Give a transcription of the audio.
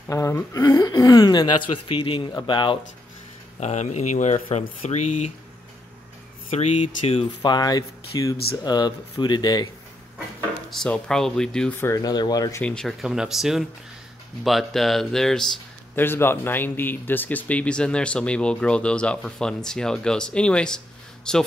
And that's with feeding about anywhere from three to 5 cubes of food a day. So probably due for another water change here coming up soon. But there's about 90 discus babies in there, so maybe we'll grow those out for fun and see how it goes. Anyways, so